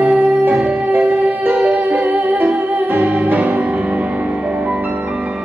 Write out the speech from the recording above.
(no speech)